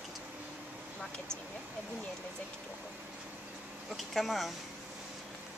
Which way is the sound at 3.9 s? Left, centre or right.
Centre.